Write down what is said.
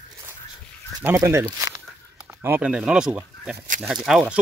Déjame prenderlo. Vamos a prenderlo, no lo suba. Deja que ahora, sube.